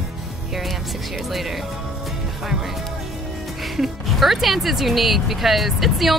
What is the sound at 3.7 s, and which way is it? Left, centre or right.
Speech, centre.